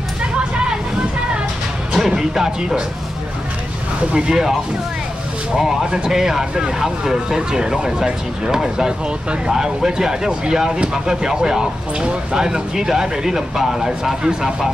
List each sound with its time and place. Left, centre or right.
0.2 s hubbub: right
2.0 s speech: centre
4.1 s speech: centre
5.6 s speech: centre